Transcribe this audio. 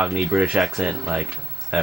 Cockney British accent, like.